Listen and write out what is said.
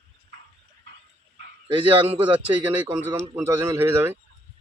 এই যে এক মুখে যাচ্ছে, এইখানে কমসে কম 50 ml হয়ে যাবে।